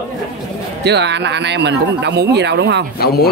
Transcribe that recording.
Chứ anh em mình cũng đâu muốn gì đâu đúng không? Đâu muốn.